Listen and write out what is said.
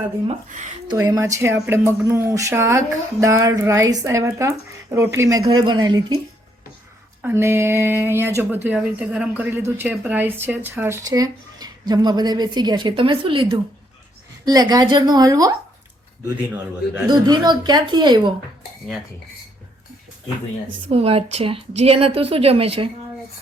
શાદીમાં તો એમાં છે આપણે મગનું શાક, દાળ, રાઈસ આવ્યા હતા. રોટલી મેં ઘરે બનાવી લીધી અને અહીંયા જો બધું આવી રીતે ગરમ કરી લીધું છે. રાઈસ છે, છાશ છે. જમવા બધા બેસી ગયા છે. તમે શું લીધું? લે, ગાજરનો હલવો. દૂધીનો હલવો. દૂધીનો ક્યાંથી આવ્યો? ત્યાંથી કીધું, ત્યાંથી. શું વાત છે! જીયાના, તું શું જમે છે?